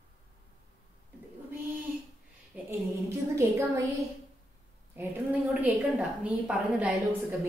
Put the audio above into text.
ദൈവമേ, എനിക്കൊന്ന് കേൾക്കാൻ വയ്യേ. ഏട്ടനൊന്നും ഇങ്ങോട്ട് കേൾക്കണ്ട നീ പറയുന്ന ഡയലോഗ്സ് ഒക്കെ.